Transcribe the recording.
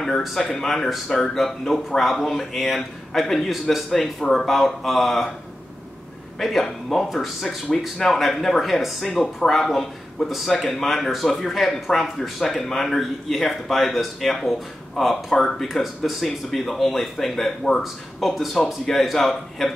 Second monitor started up no problem, and I've been using this thing for about maybe a month or 6 weeks now, and I've never had a single problem with the second monitor. So if you're having problems with your second monitor, you have to buy this Apple part, because this seems to be the only thing that works. Hope this helps you guys out. Have a